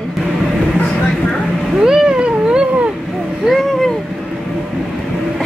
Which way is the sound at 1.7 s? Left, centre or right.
Centre.